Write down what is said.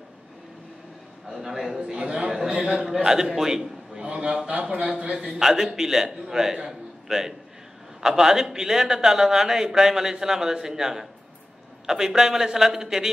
அதனால எதுவும் செய்ய முடியாது. அது பொய், அது பிழை. Right right. அப்ப அது பிழைன்றதால தானே இப்ராஹிம் அலைஹிஸ்ஸலாம் அதை செஞ்சாங்க. அப்ப இப்ராஹிம் அலைஹிஸ்ஸலாத்துக்கு தெரியும்.